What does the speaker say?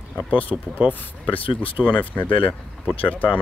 Апостол Попов, предстои гостуване в неделя, подчертаваме.